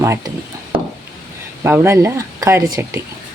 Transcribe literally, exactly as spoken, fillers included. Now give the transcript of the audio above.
മാറ്റുന്നു. ബൗളല്ല, കാരച്ചട്ടി.